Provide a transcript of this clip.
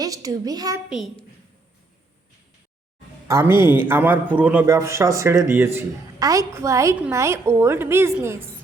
To be happy. আমি আমার পুরনো ব্যবসা ছেড়ে দিয়েছি। I quit my old business.